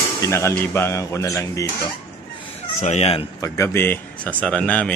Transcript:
Pinakalibangan ko na lang dito. So ayan, paggabi, sasara namin.